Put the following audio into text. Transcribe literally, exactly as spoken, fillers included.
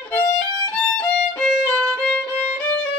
(no speech)